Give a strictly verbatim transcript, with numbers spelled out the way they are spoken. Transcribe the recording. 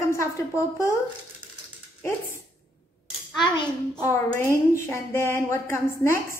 Comes after purple? It's orange. Orange. And then what comes next?